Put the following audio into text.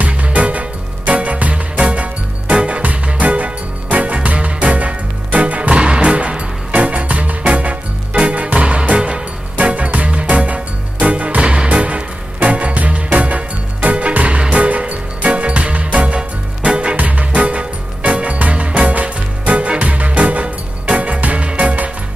(no speech)